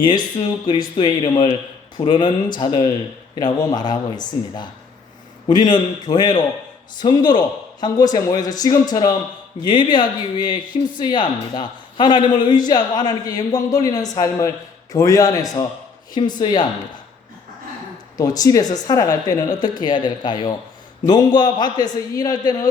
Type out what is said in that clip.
예수 그리스도의 이름을 부르는 자들이라고 말하고 있습니다. 우리는 교회로, 성도로 한 곳에 모여서 지금처럼 예배하기 위해 힘써야 합니다. 하나님을 의지하고 하나님께 영광 돌리는 삶을 교회 안에서 힘써야 합니다. 또 집에서 살아갈 때는 어떻게 해야 될까요? 농과 밭에서 일할 때는